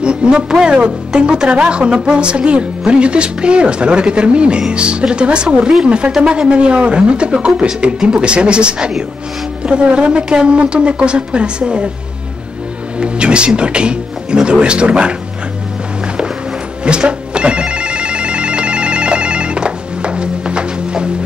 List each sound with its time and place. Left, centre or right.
0.0 s speech: right
13.0 s speech: right
16.8 s telephone: right